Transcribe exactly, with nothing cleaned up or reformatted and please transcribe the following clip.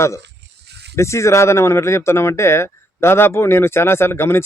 రాదు. డిసీజ్ రాదని మనం ఎట్లా చెప్తున్నామంటే, దాదాపు నేను చాలాసార్లు గమనించి.